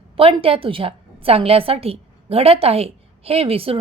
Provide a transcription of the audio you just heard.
पण त्या तुझ्या चांगल्यासाठी घडत आहे हे विसरू.